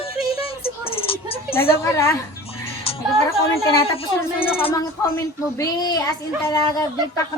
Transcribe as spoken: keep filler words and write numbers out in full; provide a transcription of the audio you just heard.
Nagapara. Nagapara comment ka na. Tapos susunod ka mga comment mo, be. As in talaga, be, pa.